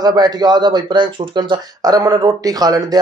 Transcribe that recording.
बैठ गया, आजा भाई प्रैंक शूट करना। अरे मन्ने रोटी खा लेने दे।